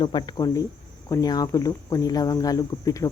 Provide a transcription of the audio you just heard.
పట్టుకోండి. కొన్ని ఆకులు, కొన్ని లవంగాలు గుప్పిట్లో.